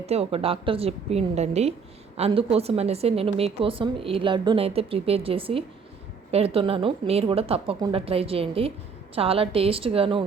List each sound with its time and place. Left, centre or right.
0.0 s a woman's voice: right